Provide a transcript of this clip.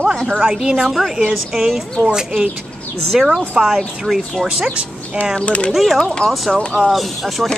And her ID number is A4805346. And little Leo, also a short hair.